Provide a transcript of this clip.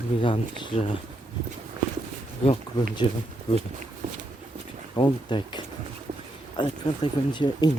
Mówiąc, że rok będzie w piątek, ale piątek będzie inny.